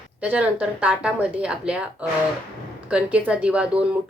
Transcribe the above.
त्याच्यानंतर ताटामध्ये आपल्या कणकेचा दिवा 2 मुठ.